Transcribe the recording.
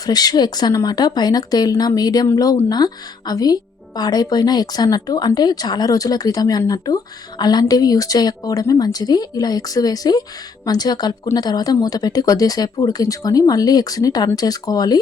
Fresh eggs అన్నమాట. పైన తేలిన మీడియంలో ఉన్న అవి పాడైపోయిన ఎగ్స్ అన్నట్టు, అంటే చాలా రోజుల క్రితమే అన్నట్టు. అలాంటివి యూస్ చేయకపోవడమే మంచిది. ఇలా ఎగ్స్ వేసి మంచిగా కలుపుకున్న తర్వాత మూత పెట్టి కొద్దిసేపు ఉడికించుకొని మళ్ళీ ఎగ్స్ని టర్న్ చేసుకోవాలి.